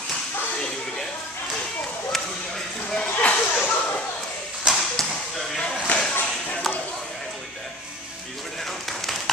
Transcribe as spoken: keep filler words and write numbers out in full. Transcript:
Can you do it again? Hands like that. You go down.